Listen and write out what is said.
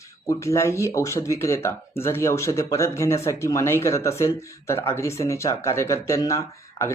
कुठलाही औषध विक्रेता जर ही औषधे परत घेण्यासाठी मनाई करत असेल तर आगरी सेनेच्या कार्यकर्त्यांना आगरी.